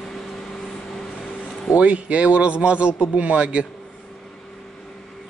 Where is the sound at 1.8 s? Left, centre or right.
Right.